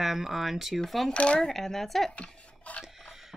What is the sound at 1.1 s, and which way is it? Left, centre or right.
Speech, left.